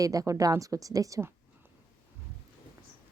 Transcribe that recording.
এই দেখো ডান্স করছে, দেখছো?